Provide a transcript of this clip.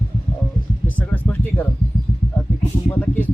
ते सगळं स्पष्टीकरण ते कुटुंब नक्कीच.